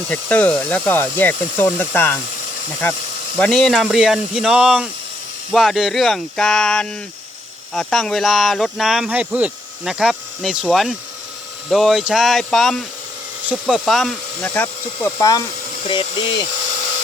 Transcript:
แทรกเตอร์ แล้วก็แยกเป็นโซนต่างๆนะครับ วันนี้นำเรียนพี่น้อง ว่าด้วยเรื่องการ ตั้งเวลารดน้ำให้พืชนะครับในสวน โดยใช้ปั๊ม ซุปเปอร์ปั๊มนะครับซุปเปอร์ปั๊มเกรดดี